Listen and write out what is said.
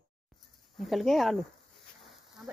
निकल गए आलू।